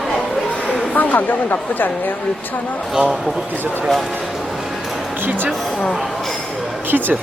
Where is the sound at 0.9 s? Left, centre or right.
Left.